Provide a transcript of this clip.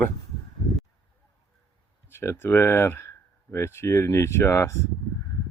Четвер, вечірній час.